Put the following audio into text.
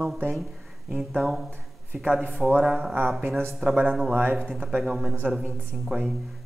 Não tem, então ficar de fora, apenas trabalhar no live, tenta pegar um menos 0,25 aí.